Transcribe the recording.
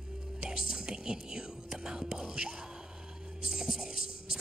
There's something in you the Malebolgia senses.